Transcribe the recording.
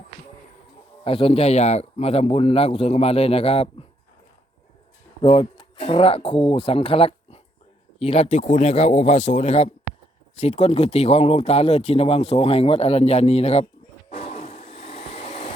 ใครสนใจอยากมาทำบุญล้างกุศลก็มาเลยนะครับ โดยพระครูสังฆลักษณ์ อิรัตติคุณนะครับ โอภาโสนะครับ ศิษย์ก้นกุฏิของหลวงตาเลิศชินวังโสแห่งวัดอรัญญานีนะครับ